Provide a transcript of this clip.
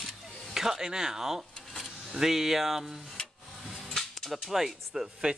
Cutting out the plates that fit.